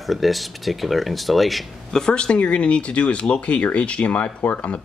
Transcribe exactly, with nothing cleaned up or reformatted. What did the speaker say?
For this particular installation. The first thing you're gonna need to do is locate your H D M I port on the